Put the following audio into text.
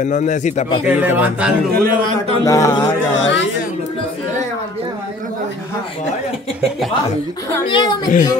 No necesita pastillita. Levantan Lulo. Qué miedo me tiene.